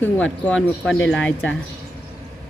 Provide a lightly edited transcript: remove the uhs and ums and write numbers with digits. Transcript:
คืองวดก่อน งวดก่อนได้หลายจ้ะ